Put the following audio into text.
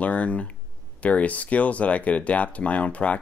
Learn various skills that I could adapt to my own practice.